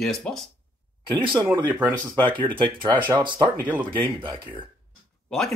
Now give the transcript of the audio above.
Yes, boss? Can you send one of the apprentices back here to take the trash out? It's starting to get a little gamey back here. Well, I can.